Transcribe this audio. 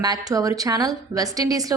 Back to our channel. వెస్టిండీస్లో.